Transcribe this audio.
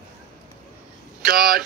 God.